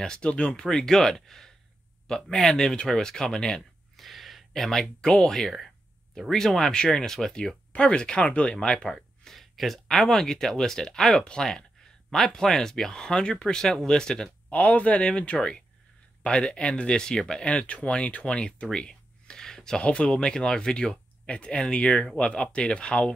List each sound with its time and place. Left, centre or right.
0.0 s speech: centre
3.9 s a sound: centre
5.0 s speech: centre
7.7 s speech: centre
14.5 s speech: left